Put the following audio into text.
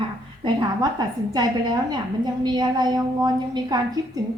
แต่ถามว่าตัดสินใจไปแล้วเนี่ยมันยังมีอะไรอาวรณ์ยังมีการคิดถึง